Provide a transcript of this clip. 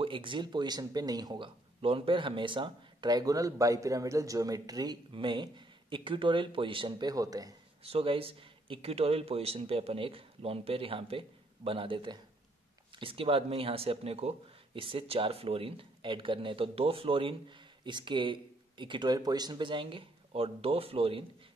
Axial position पे नहीं होगा। लोन पेयर हमेशा trigonal bipyramidal geometry में इक्वेटोरियल पोजीशन पे होते हैं। So guys, equatorial position पे अपन एक लोन पेयर यहाँ पे बना देते हैं। इसके बाद में यहाँ से अपने को इससे 4 फ्लोरीन ऐड करने हैं, तो 2 फ्लोरीन इसके इक्वेटोरियल पोजीशन पे जाएंगे और 2 फ्लोरीन।